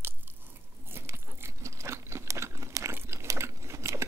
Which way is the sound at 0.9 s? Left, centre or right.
Right.